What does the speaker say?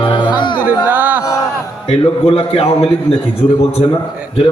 আলহামদুলিল্লাহ। এই লোকগুলা কি আওয়ামী লীগ নাকি? জোরে বলছে না? জোরে।